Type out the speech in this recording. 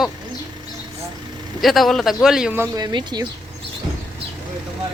જતા બોલો તો ગોલિયું મગવે મીઠિયું.